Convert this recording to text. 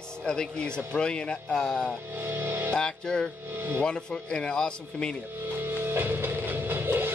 I think he's a brilliant actor, wonderful, and an awesome comedian.